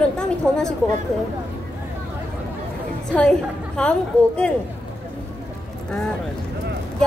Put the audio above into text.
땀이 더 나실 것 같아요. 저희 다음 곡은.